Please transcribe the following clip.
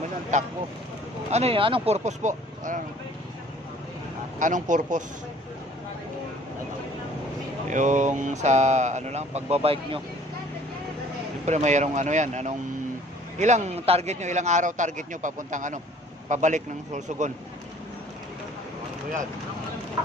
Anong takbo? Ano yun? Anong purpose po? Anong purpose? Yung sa ano lang, pagbabike nyo. Siyempre mayroong ano yan, anong ilang target nyo, ilang araw target nyo papuntang ano, pabalik ng Sorsogon? Ano yan?